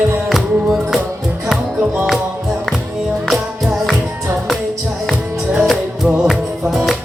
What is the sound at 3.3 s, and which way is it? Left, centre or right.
Music, centre.